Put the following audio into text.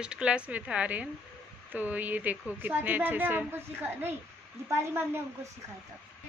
First class में था आर्यन। तो ये देखो कितने अच्छे से हमको सिखा, नहीं, दीपाली मैम ने हमको सिखाया था।